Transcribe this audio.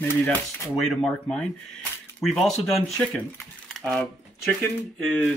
Maybe that's a way to mark mine. We've also done chicken. Chicken is